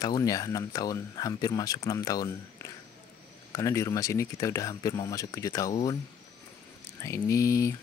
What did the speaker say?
Tahun ya, 6 tahun, hampir masuk 6 tahun. Karena di rumah sini kita udah hampir mau masuk 7 tahun. Nah, ini.